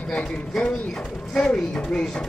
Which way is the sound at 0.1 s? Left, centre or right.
Left.